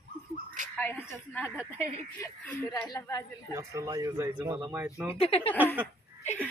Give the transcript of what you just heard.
खायच्याच नादात आहे, कुठे राहिला बाजूला. असं लाईव्ह जायचं मला माहित नव्हतं.